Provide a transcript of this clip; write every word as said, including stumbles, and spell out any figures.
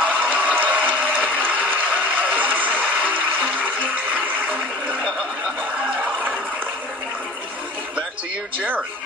Back to you, Jared.